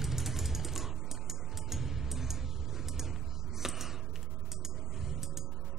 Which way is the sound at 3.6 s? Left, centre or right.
Centre.